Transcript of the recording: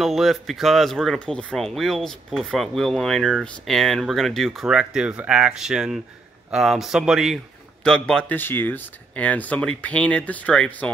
The lift because we're going to pull the front wheels, pull the front wheel liners, and we're going to do corrective action. Doug bought this used, and somebody painted the stripes on.